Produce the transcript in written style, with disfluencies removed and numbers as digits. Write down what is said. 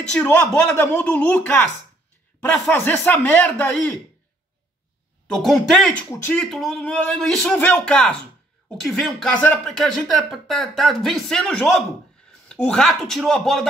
Tirou a bola da mão do Lucas pra fazer essa merda aí. Tô contente com o título, isso não vem ao caso. O que vem ao caso era que a gente tá vencendo o jogo. O Rato tirou a bola da